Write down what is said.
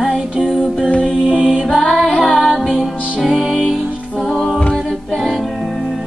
I do believe I have been changed for the better.